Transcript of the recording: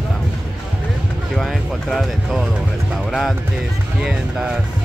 Aquí van a encontrar de todo, restaurantes, tiendas.